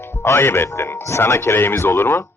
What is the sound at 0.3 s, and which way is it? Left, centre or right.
A man's voice, left.